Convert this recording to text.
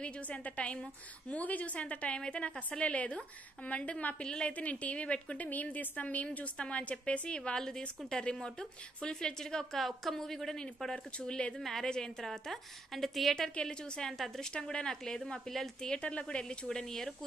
TV చూసేంత time, movie చూసేంత time అయితే నాకు అసలే లేదు. అంటే మా పిల్లలు అయితే నేను టీవీ పెట్టుకుంటే మేము తీస్తాం, మేము చూస్తాము అని చెప్పేసి వాళ్ళు తీసుకుంటారు రిమోట్. ఫుల్ ఫ్లెడ్జ్డ్గా ఒక్క మూవీ కూడా నేను ఇప్పటివరకు చూడలేదు మ్యారేజ్ అయిన తర్వాత. అండ్ థియేటర్కి వెళ్ళి చూసేంత అదృష్టం కూడా నాకు లేదు. మా పిల్లలు థియేటర్లో కూడా వెళ్ళి చూడనియరు.